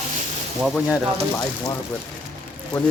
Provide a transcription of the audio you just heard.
หัวบ่ใหญ่ดอกครับ มันหลายหัวครับเบิด